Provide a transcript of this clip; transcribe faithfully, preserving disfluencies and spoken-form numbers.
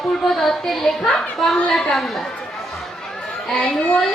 অপূর্ব দত্তের লেখা বাংলা টাংলা। অ্যানুয়াল।